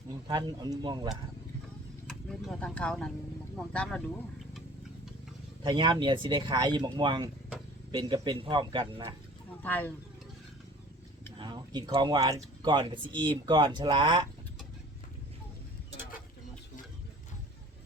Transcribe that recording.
พันธุ์มะม่วงหลา เล่นบ่ทางเขานั่น มะม่วงตามฤดู ถ้ายามเนี่ยสิได้ขายอยู่หมากม่วง เป็นก็เป็นพร้อมกันนะ ของไทย เอากินของหวานก่อนก็สิอิ่มก่อนชะละ